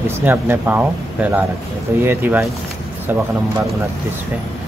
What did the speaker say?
इसने अपने पाँव फैला रखे। तो ये थी भाई सबक नंबर 29 पे।